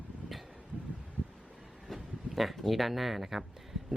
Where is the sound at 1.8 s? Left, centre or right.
Centre.